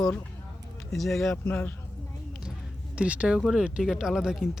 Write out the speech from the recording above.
এই জায়গায় আপনার 30 টাকা করে টিকিট আলাদা কিনতে।